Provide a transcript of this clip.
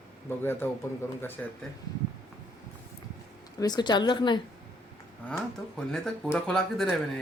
बघूया आता ओपन करून कसे आहेत ते. अब इसको चालू रखना है. हाँ, तो खोलने तक पूरा खोला किधर है मैंने?